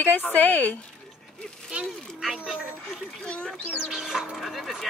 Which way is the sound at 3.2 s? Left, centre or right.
Left.